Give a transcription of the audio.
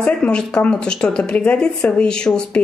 Может, кому-то что-то пригодится, вы еще успеете.